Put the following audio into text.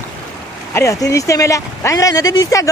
अरे हते दिसते मेल्या, राईन राईन हते दिसते.